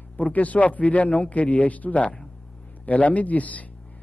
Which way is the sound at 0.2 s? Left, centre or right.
Left.